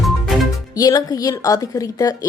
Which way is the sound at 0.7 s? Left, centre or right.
Left.